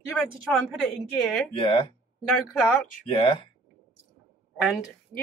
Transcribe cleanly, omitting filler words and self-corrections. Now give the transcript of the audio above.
You went to try and put it in gear. Yeah. No clutch. Yeah. And you